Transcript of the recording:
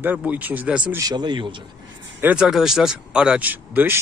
Bu ikinci dersimiz inşallah iyi olacak. Evet arkadaşlar, araç dış.